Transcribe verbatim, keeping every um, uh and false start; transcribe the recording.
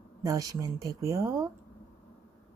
넣으시면 되고요.